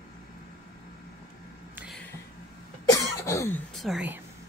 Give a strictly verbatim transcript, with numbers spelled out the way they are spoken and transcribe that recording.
Sorry.